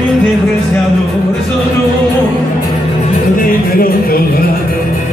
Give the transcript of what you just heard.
De bronceador, eso no, de pelo colorado.